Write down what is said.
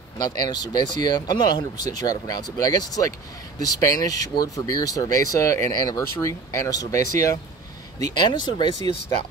Not Anicerveza. I'm not 100% sure how to pronounce it, but I guess it's like the Spanish word for beer, cerveza, and anniversary, Anicerveza. The Anicerveza Stout.